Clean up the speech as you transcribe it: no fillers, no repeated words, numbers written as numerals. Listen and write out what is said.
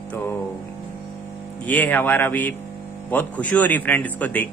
तो ये है हमारा भी, बहुत खुशी हो रही फ्रेंड इसको देख।